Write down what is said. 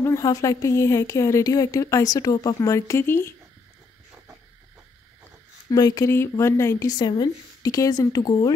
Half life पे ये है कि radioactive isotope of mercury 197 decays into gold.